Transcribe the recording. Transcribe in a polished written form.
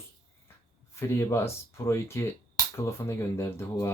FreeBuds Pro 2 kılıfını gönderdi Huawei.